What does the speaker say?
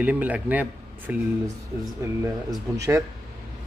بيلم الاجناب في الاسبونشات.